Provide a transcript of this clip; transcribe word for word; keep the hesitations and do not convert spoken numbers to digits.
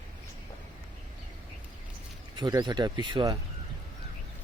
छोट्या छोट्या पिशव्या.